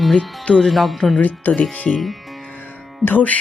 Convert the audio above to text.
মৃত্যুর নগ্ন নৃত্য দেখি।